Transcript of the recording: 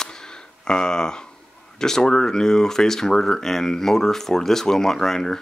Just ordered a new phase converter and motor for this Wilmot grinder.